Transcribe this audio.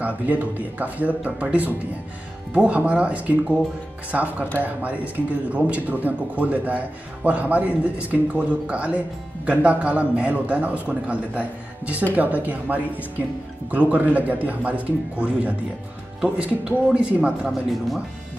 काबिलियत होती है, काफ़ी ज़्यादा प्रॉपर्टीज़ होती हैं। वो हमारा स्किन को साफ़ करता है, हमारे स्किन के जो रोम छिद्र होते हैं उनको खोल देता है और हमारी स्किन को जो काले गंदा काला मैल होता है ना उसको निकाल देता है, जिससे क्या होता है कि हमारी स्किन ग्लो करने लग जाती है, हमारी स्किन गोरी हो जाती है। तो इसकी थोड़ी सी मात्रा में ले लूँगा।